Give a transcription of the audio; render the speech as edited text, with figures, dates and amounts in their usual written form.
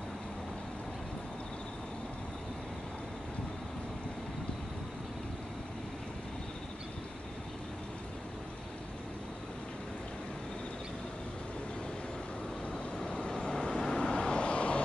(no speech)